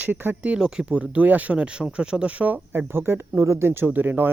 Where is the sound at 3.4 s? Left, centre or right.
Right.